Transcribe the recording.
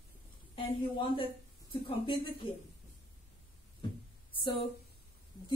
And he wanted to compete with him. So.